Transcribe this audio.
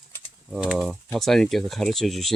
박사님께서 가르쳐 주신.